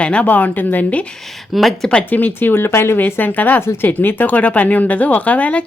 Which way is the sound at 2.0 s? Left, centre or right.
Left.